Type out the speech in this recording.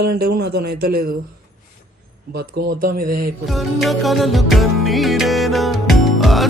అంటే కూడా నాతో అయితే లేదు, బతుకు మొత్తం ఇదే అయిపోతుంది. కన్న కలలు కన్నీరేనా? ఆ.